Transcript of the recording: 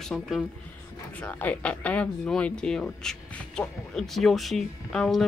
Something. I have no idea. It's Yoshi. I will.